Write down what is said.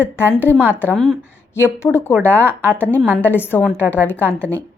తండ్రి మాత్రం ఎప్పుడు కూడా అతన్ని మందలిస్తూ ఉంటాడు రవికాంత్ని.